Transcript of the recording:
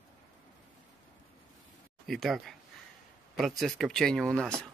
Итак, процесс копчения у нас.